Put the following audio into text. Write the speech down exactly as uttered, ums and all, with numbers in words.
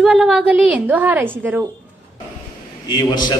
ಉಜ್ವಲವಾಗಲಿ ಎಂದು ಹಾರೈಸಿದರು. ಈ ವರ್ಷ.